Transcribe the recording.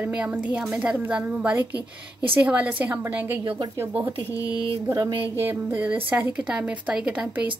में आमद ही आमद है रमज़ान मुबारक की। इसी हवाले से हम बनाएंगे योगर्ट, जो बहुत ही घरों में ये सहरी के टाइम में, इफ्तारी के टाइम पे इस।